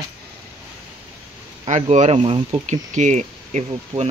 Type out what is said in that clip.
Agora, mano, um pouquinho, porque eu vou pôr.